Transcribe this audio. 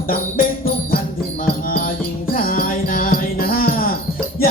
ดังเบ๊ะทุกท่านที่มาหญิงชายนายนะ